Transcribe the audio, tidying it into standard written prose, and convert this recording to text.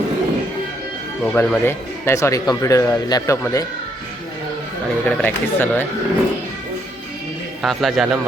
मोबाईलमध्ये, नाही sorry, computer लॅपटॉपमध्ये. आणि इकडे प्रॅक्टिस चालू आहे. हा आपला जालम.